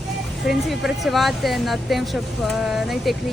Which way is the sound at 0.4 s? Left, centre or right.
Centre.